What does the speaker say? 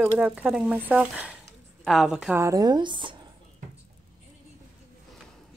Without cutting myself. Avocados.